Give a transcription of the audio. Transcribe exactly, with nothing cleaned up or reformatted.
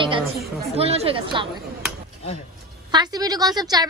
ঠিক আছে, ধন্যবাদ সবাইকে, আসসালামু আলাইকুম। ফার্সি বিউটি কনসেপ্ট চার।